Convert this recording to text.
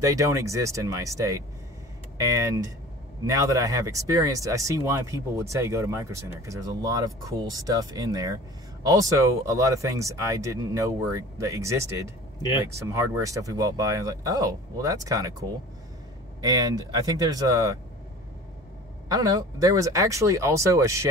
They don't exist in my state. And now that I have experienced it, I see why people would say go to Microcenter, because there's a lot of cool stuff in there. Also, a lot of things I didn't know were that existed. Yeah. Like some hardware stuff we walked by and I was like, oh, well, that's kind of cool. And I think there's a, I don't know, there was actually also a